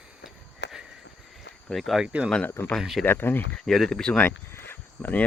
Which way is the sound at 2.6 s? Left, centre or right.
Left.